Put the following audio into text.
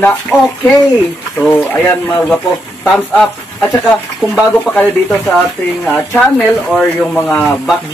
Na okay. So ayan mga gwapo, thumbs up. At saka kung bago pa kayo dito sa ating channel or yung mga back